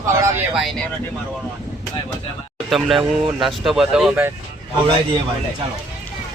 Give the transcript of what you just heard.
ખવડાવીએ ભાઈને. તમને હું નાસ્તો બતાવું અમે. ખવડાવી દઈએ ભાઈ, ચાલો.